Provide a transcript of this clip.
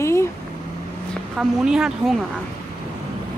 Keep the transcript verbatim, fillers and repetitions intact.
Ramoni hat Hunger.